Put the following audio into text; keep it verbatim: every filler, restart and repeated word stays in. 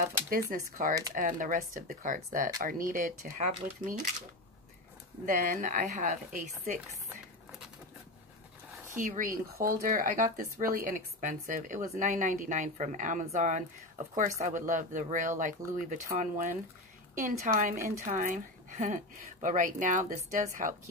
Business cards and the rest of the cards that are needed to have with me. Then I have a six key ring holder. I got this really inexpensive. It was nine ninety-nine from Amazon. Of course, I would love the real like Louis Vuitton one in time, in time. But right now, this does help keep